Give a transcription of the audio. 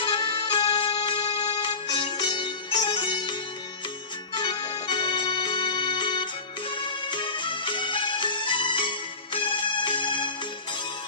(no speech)